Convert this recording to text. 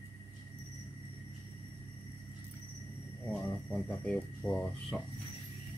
Wah, kontak yo bosok.